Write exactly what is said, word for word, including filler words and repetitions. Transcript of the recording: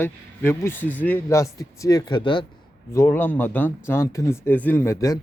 Ve bu sizi lastikçiye kadar zorlanmadan, jantınız ezilmeden.